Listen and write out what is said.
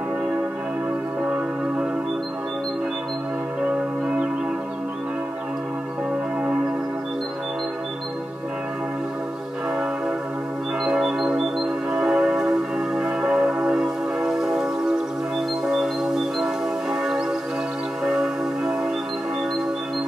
(no speech)